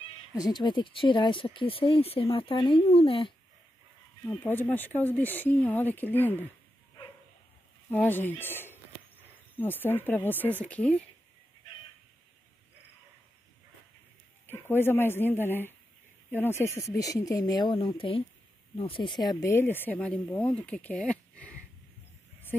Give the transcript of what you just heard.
A gente vai ter que tirar isso aqui sem matar nenhum, né? Não pode machucar os bichinhos, olha que lindo. Ó, gente, mostrando pra vocês aqui. Que coisa mais linda, né? Eu não sei se esse bichinho tem mel ou não tem. Não sei se é abelha, se é marimbondo, o que que é.